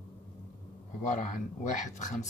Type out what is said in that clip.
عبارة عن 1 في 5.